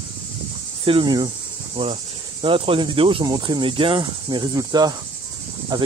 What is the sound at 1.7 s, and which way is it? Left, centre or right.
Insect, centre.